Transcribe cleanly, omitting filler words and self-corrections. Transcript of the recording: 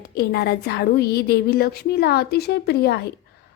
येणारा झाडूही देवी लक्ष्मीला अतिशय प्रिय आहे.